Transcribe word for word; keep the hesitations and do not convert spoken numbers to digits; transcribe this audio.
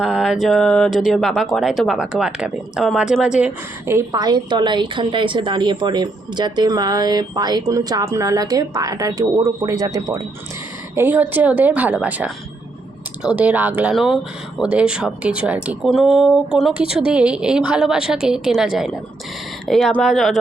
যদি ওর বাবা করায় তো বাবাকেও আটকাবে। আবার মাঝে মাঝে এই পায়ের তলায় এইখানটা এসে দাঁড়িয়ে পড়ে, যাতে মা পায়ে কোনো চাপ না লাগে, পাটা আর কি ওর ওপরে যাতে পড়ে। এই হচ্ছে ওদের ভালোবাসা, ওদের আগলানো, ওদের সব কিছু আর কি। কোনো কোনো কিছু দিয়েই এই ভালোবাসাকে কেনা যায় না। এই আমার।